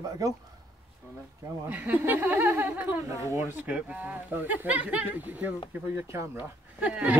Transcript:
Give it a go. Come on. Never worn a skirt before. Give her your camera. Yeah.